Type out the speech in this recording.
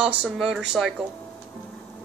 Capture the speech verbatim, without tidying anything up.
Awesome motorcycle.